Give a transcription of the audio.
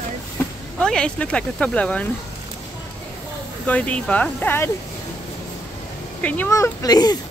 Oh yeah, it looks like a Toblerone. Godiva. Dad, can you move please?